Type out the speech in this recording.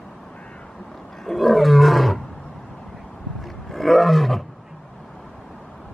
(no speech)